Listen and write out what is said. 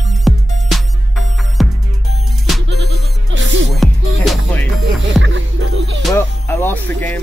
Wait. Well, I lost the game.